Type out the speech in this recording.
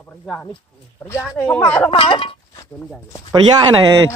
Pria anai. Pria anai.